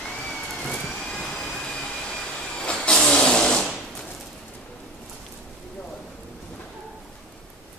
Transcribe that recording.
(no speech)